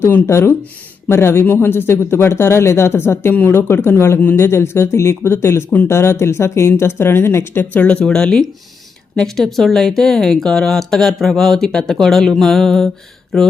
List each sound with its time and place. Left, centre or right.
0.3 s a man's voice: left
3.3 s speech: left
3.6 s a man's voice: left
7.6 s speech: left
7.9 s speech: centre